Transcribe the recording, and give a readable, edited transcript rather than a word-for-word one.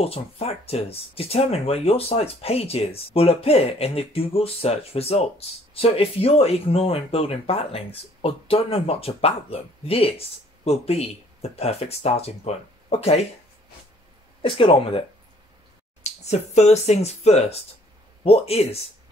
Important factors determine where your site's pages will appear in the Google search results. So if you're ignoring building backlinks or don't know much about them, this will be the perfect starting point. Okay, let's get on with it. So first things first, what is